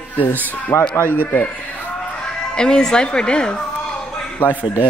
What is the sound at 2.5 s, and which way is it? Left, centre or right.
A woman's voice, centre.